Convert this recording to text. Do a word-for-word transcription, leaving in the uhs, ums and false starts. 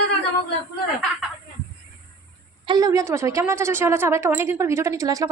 Hello Riyan, তোমরা সবাই কেমন আছো? আশা করি ভালো আছো। আবার একটা অনেকদিন পর ভিডিওটা নিয়ে চলে আসলাম।